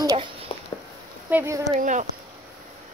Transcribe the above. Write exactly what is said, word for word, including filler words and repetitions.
Here. Maybe the remote.